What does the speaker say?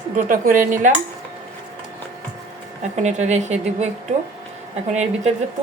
ডোটা করে নিলাম। এখন এটা রেখে দিব একটু। এখন এর ভিতরে যে